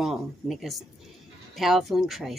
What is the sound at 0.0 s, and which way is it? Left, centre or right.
Speech, centre.